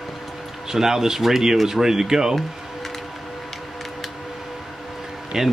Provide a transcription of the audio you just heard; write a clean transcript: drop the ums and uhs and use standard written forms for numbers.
So now this radio is ready to go. And